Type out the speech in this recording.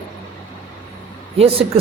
இயேசு.